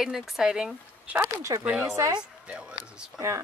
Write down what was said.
An exciting shopping trip, wouldn't you say? Yeah, it was. It was fun. Yeah.